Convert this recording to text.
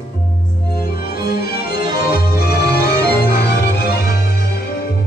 (no speech)